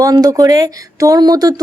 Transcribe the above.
বন্ধ করে তোর মতো।